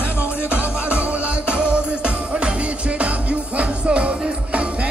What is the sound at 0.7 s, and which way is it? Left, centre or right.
Music, right.